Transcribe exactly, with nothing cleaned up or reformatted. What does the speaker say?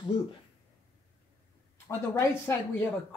Loop. On the right side, we have a